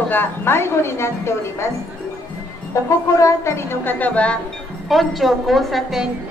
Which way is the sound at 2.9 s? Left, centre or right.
Left.